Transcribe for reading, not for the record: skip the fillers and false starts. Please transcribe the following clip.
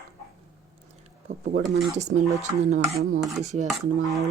పప్పు కూడా మంచి స్మెల్ వచ్చిందన్నమాట. మూత తీసి వేస్తున్నా. మా వాళ్ళు.